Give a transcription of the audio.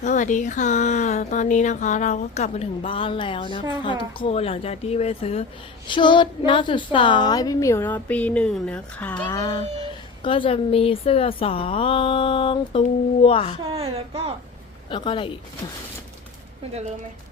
สวัสดีค่ะ ตอนนี้นะคะเราก็กลับมาถึงบ้านแล้วนะคะ ใช่ค่ะ ทุกคนหลังจากที่ไปซื้อชุดนักศึกษาให้พี่หมิวเนาะปี1นะคะ ก็จะมีเสื้อสองตัว ใช่แล้วก็ แล้วก็อะไรอีก มันจะเริ่มไหม